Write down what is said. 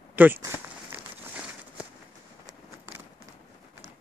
Точно.